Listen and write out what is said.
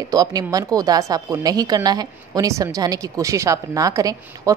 तो अपने मन को उदास आपको नहीं करना है, उन्हें समझाने की कोशिश आप ना करें और।